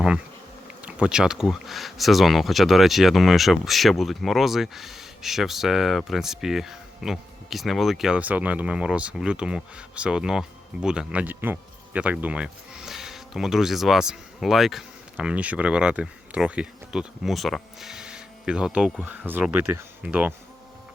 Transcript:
Початку сезону. Хоча, до речі, я думаю, що ще будуть морози, ще все, в принципі, ну, якісь невеликі, але все одно, я думаю, мороз в лютому все одно буде. Ну, я так думаю. Тому, друзі, з вас лайк, а мені ще прибирати трохи тут мусора. Підготовку зробити до.